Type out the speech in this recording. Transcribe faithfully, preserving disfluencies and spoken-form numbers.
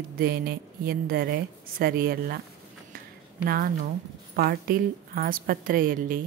ಇದ್ದೇನೆ ಎಂದರೆ ಸರಿಯಲ್ಲ. ನಾನು ಪಾಟೀಲ್ ಆಸ್ಪತ್ರೆಯಲ್ಲಿ.